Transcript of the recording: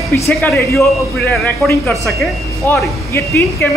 पीछे का radio recording कर सके। और ये 3 कैमरे।